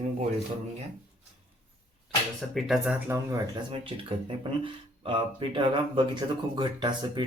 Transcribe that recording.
तुम्ही गोळे करून घ्या. थोडंसं पिठाचा हात लावून घ्या वाटल्यास, म्हणजे चिटकत नाही. पण पीठ बघा, बघितलं तर खूप घट्ट असं पीठ.